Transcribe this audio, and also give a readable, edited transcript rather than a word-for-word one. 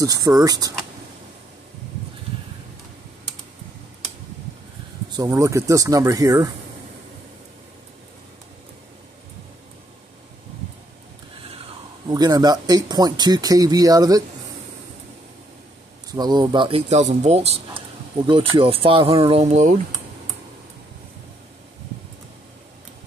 First. So we'll look at this number here. We're getting about 8.2 kV out of it. It's about a little about 8,000 volts. We'll go to a 500 ohm load.